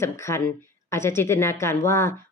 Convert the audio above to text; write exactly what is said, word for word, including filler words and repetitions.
สำคัญอาจจะจินตนาการว่า